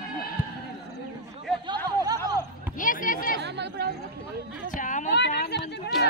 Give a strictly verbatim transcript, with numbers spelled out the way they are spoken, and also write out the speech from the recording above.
Yes, yes, yes.